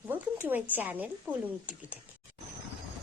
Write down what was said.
Welcome to my channel Poulami Tukitaki.